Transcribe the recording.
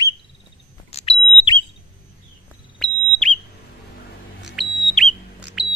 (no speech)